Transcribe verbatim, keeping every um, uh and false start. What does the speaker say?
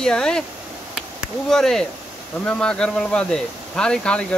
હે, ઉભો રે, અમે માં ઘર વળવા દે, થાળી ખાલી.